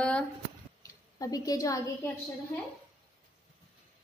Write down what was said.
अभी के जो आगे के अक्षर हैं।